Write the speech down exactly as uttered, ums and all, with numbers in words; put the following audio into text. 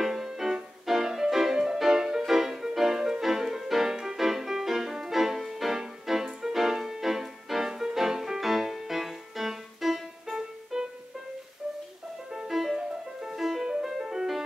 (no speech)